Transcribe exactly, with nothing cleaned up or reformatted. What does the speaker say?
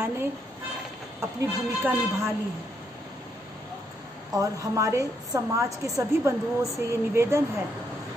मैंने अपनी भूमिका निभा ली है और हमारे समाज के सभी बंधुओं से ये निवेदन है।